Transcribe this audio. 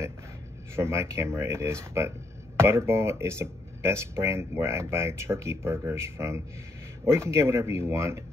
For my camera it is, but Butterball is the best brand where I buy turkey burgers from, or you can get whatever you want.